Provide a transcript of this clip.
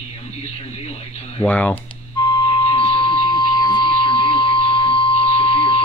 Wow.